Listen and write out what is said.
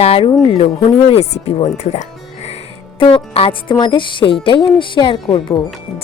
দারুণ লোভনীয় রেসিপি বন্ধুরা। তো আজ তোমাদের সেইটাই আমি শেয়ার করব।